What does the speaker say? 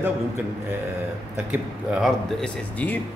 ويمكن تركيب hard SSD.